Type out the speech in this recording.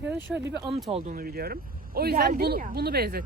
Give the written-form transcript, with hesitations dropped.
Şöyle bir anıt olduğunu biliyorum. O yüzden Geldin ya. bunu benzettim.